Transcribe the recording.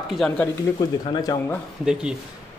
आपकी जानकारी के लिए कुछ दिखाना चाहूँगा। देखिए।